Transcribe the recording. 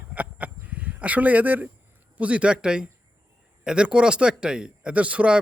আসলে এদের পুঁজি তো একটাই, এদের কোরাস তো একটাই, এদের ছোড়া।